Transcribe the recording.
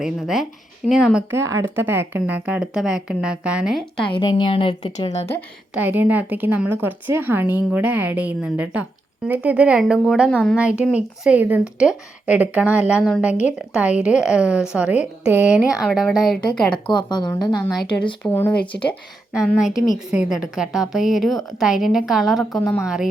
പറയുന്നത്. ഇനി നമുക്ക് അടുത്ത പാക്ക് ഉണ്ടാക്കാം. അടുത്ത പാക്ക് ഉണ്ടാക്കാൻ തൈര് തന്നെയാണ് എടുത്തിട്ടുള്ളത്. തൈരിന്റെ അകത്തേക്ക് നമ്മൾ കുറച്ച് ഹണിയും കൂടെ ആഡ് ചെയ്യുന്നുണ്ട് കേട്ടോ. എന്നിട്ട് ഇത് രണ്ടും കൂടെ നന്നായിട്ട് മിക്സ് ചെയ്തിട്ട് എടുക്കണം. അല്ലാന്നുണ്ടെങ്കിൽ തേന് അവിടെ അവിടെ ആയിട്ട് കിടക്കും. അപ്പോൾ അതുകൊണ്ട് നന്നായിട്ടൊരു സ്പൂണ് വെച്ചിട്ട് നന്നായിട്ട് മിക്സ് ചെയ്തെടുക്കുക കേട്ടോ. അപ്പോൾ ഈ ഒരു തൈരിന്റെ കളറൊക്കെ ഒന്ന് മാറി.